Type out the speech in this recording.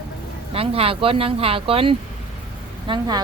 นั่งถ่าก่อน นั่งถ่าก่อน นั่งถ่า